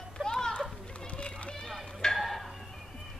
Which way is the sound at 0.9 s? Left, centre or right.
Left.